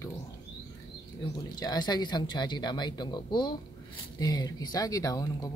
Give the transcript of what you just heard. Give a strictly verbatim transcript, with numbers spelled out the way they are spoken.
또 요거는 이제 아사기 상추 아직 남아있던 거고, 네, 이렇게 싹이 나오는 거.